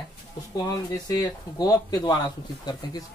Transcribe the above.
उसको हम जैसे गोप के द्वारा सूचित करते हैं। किस?